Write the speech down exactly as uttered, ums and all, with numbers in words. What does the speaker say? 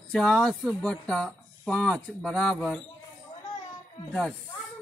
पचास बटा पाँच बराबर दस।